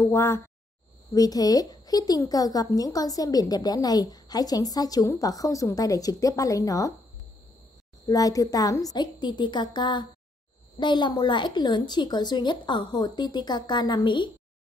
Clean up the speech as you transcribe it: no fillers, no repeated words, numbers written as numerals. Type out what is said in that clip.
Goa. Vì thế, khi tình cờ gặp những con sen biển đẹp đẽ này, hãy tránh xa chúng và không dùng tay để trực tiếp bắt lấy nó. Loài thứ 8, ếch Titicaca. Đây là một loài ếch lớn chỉ có duy nhất ở hồ Titicaca, Nam Mỹ.